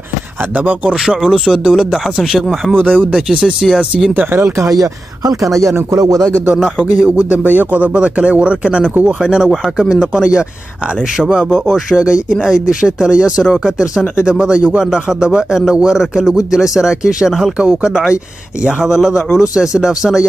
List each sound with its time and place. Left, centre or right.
0.6 s a man's voice: centre
1.0 s speech: centre
2.7 s speech: right
3.3 s a man's voice: centre
4.1 s speech: right
4.6 s speech: right
7.0 s a man's voice: centre